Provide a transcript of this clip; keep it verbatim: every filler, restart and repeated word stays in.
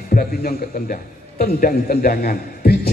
Berarti nyong ketendang. Tendang-tendangan, biji.